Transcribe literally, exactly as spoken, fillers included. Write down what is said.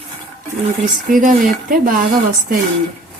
మనం క్రిస్పీగా వేపితే బాగా వస్తాయండి.